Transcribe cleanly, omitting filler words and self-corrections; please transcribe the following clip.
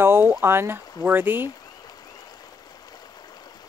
Unworthy.